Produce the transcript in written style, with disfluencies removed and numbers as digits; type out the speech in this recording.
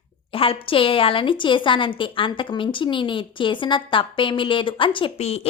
Help చేయాలని చేశానంతే, అంతకు మించి నేను చేసిన తప్పేమీ లేదు అని చెప్పి.